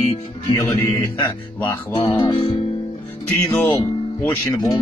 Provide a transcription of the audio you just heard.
Делали вах-вах. 3-0. Очень.